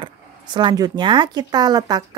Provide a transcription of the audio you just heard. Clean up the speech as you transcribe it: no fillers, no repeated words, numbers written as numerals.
Selanjutnya kita letakkan.